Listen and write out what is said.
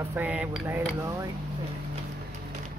าแฟหมดเลยเรียบร้อย